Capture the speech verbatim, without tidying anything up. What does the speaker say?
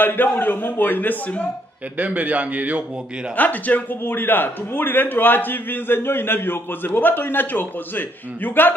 Buli omu bw'olina essimu. Eddembe lyange ery'okwogera. Anti kyenkubuulira, tubuulire nti oachievinze nnyo, olina by'okoze. Bw'oba tolina kyokoze, Uganda.